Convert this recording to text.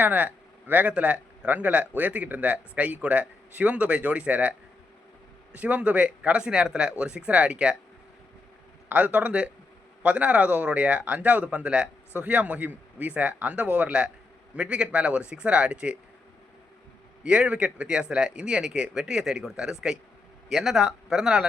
வேகத்தில் ரன்களை உயர்த்திக்கிட்டு இருந்த ஸ்கை கூட சிவம் துபே ஜோடி சேர, சிவம் துபே கடைசி நேரத்தில் ஒரு சிக்ஸரை அடிக்க, அது தொடர்ந்து 16வது ஓவருடைய 5வது பந்தில் சுஹியா முஹிம் வீச, அந்த ஓவரில் மிட் விக்கெட் மேலே ஒரு சிக்ஸரை அடித்து 7 விக்கெட் வித்தியாசத்தில் இந்திய அணிக்கு வெற்றியை தேடி கொடுத்தாரு ஸ்கை. என்னதான் பிறந்தநாள்.